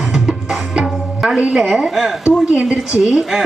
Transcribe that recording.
காலையில தூங்கி எந்திரிச்சு.